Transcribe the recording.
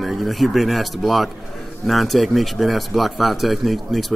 There. You know, you've been asked to block 9 techniques, you've been asked to block 5 techniques, but